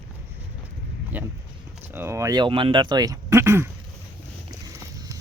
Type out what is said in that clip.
Yan. So ayaw umandar to eh.